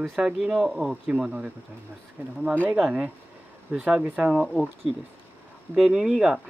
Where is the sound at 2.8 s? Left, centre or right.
Centre.